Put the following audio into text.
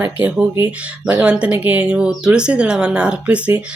ಹೋಗಿ ಭಗವಂತನಿಗೆ ನೀವು ತುಳಸಿ ದಳವನ್ನು ಅರ್ಪಿಸಿ.